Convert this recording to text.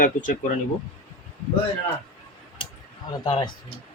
একটু চেক করে নিব। আরে দাঁড়াইছি।